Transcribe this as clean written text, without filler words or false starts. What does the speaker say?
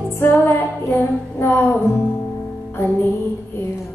To let you know I need you.